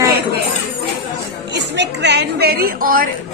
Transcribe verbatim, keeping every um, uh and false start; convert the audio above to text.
इसमें क्रैनबेरी और।